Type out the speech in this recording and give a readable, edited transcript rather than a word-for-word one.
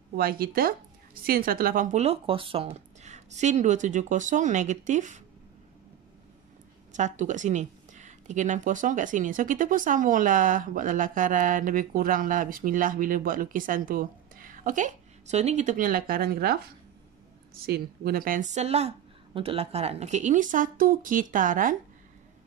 Y kita. Sin 180 kosong. Sin 270 negatif 1 kat sini. 360 kat sini. So kita pun sambunglah buat lakaran, lebih kurang lah. Bismillah bila buat lukisan tu. Okay. So ni kita punya lakaran graf sin. Guna pensel lah untuk lakaran. Okay, ini satu kitaran.